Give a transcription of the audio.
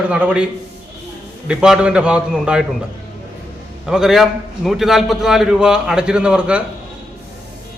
നടപടി ഡിപ്പാർട്ട്മെൻറ്റിന്റെ ഭാഗത്തുനിന്ന് ഉണ്ടായിട്ടുണ്ട്. നമുക്കറിയാം, 144 രൂപ അടച്ചിരുന്നവർക്ക്.